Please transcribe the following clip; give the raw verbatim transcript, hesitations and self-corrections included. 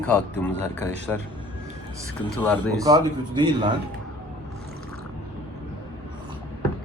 Kalktığımız arkadaşlar. Sıkıntılardayız. O kadar da kötü değil lan.